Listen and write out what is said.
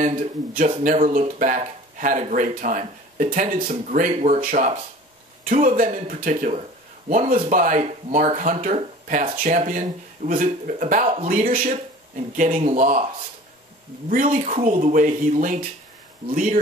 And just never looked back, had a great time. Attended some great workshops, two of them in particular. One was by Mark Hunter, past champion. It was about leadership and getting lost. Really cool the way he linked leadership.